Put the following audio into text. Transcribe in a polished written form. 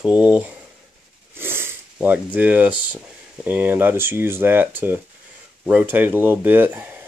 Tool like this, and I just use that to rotate it a little bit.